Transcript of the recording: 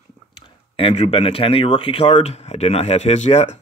Andrew Benintendi rookie card. I did not have his yet.